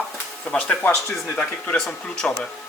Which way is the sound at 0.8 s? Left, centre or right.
Left.